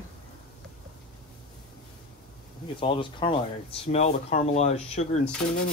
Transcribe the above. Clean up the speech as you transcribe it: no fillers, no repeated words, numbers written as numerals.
I think it's all just caramelized. I can smell the caramelized sugar and cinnamon.